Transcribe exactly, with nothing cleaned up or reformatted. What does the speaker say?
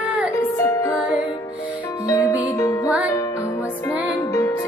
Us apart. You be the one I was meant.